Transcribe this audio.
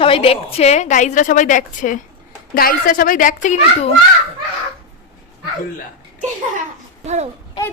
সবাই দেখছে, গাইজরা সবাই দেখছে, গাইজরা সবাই দেখছে কিন্তু। ধরো।